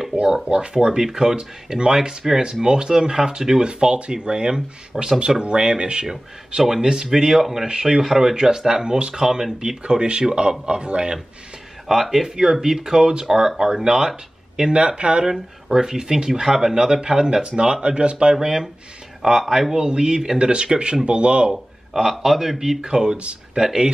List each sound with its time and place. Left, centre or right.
0.1 s speech: right
11.9 s speech: centre
14.7 s speech: right
15.2 s speech: centre
18.3 s speech: centre
21.5 s speech: centre
22.8 s speech: centre
23.1 s speech: right
23.6 s speech: centre